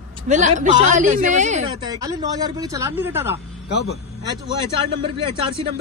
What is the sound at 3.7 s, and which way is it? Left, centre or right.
Speech, left.